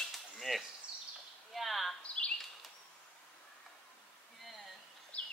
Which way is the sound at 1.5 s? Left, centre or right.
Centre.